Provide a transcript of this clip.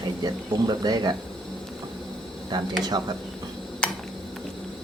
ใผจะปรุงแบบใดก็ต๋ามใจ๋ชอบครับ